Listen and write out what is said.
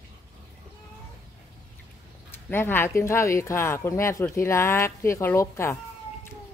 แม่ขากินข้าวอีกค่ะ คุณแม่สุดที่รักที่เคารพค่ะ